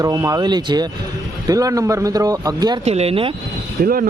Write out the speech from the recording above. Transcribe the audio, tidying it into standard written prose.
કરવામાં આવેલી છે. પિલર નંબર મિત્રો 11થી લઈને પિલર.